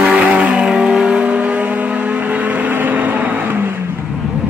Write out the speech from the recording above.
(no speech)